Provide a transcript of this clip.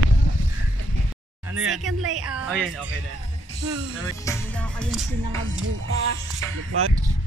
Ano yan? Second layout. Oh, yan. Okay na. Wala kayong sinangag bukas.